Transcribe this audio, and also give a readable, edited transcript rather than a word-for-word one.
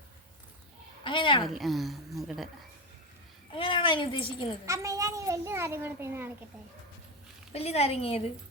അങ്ങനെയാണോ? ആ, നോക്കട്ടെ. അങ്ങനെയാണോ അതിന് ഉദ്ദേശിക്കുന്നത്? അമ്മ, ഞാൻ ഈ വലിയ നാരങ്ങ കൂടെ തിന്ന് കാണിക്കട്ടെ? വലിയ നാരങ്ങ ഏത്?